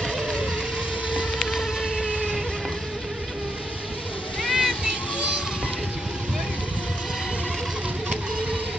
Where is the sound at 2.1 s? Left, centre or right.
Left.